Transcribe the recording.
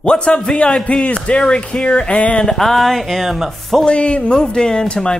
What's up, VIPs? Derek here, and I am fully moved into my